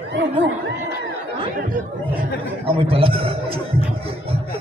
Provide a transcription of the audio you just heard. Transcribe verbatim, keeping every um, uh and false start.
Oh no. Amoy pala.